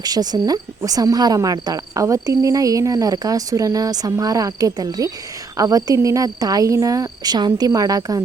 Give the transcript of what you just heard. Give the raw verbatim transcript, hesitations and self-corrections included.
ರಾಕ್ಷಸನ್ನ ಸಂಹಾರ ಮಾಡ್ತಾಳೆ. ಅವತ್ತಿನ ದಿನ ಏನು ನರಕಾಸುರನ ಸಂಹಾರ ಆಕೇತಲ್ರಿ, ಅವತ್ತಿನ ದಿನ ತಾಯಿನ ಶಾಂತಿ ಮಾಡಾಕ.